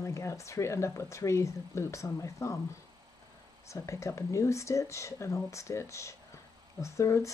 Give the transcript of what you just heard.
I end up with 3 loops on my thumb. So I pick up a new stitch, an old stitch, a third.